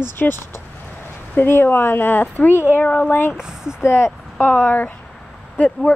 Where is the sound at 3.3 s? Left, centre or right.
Centre.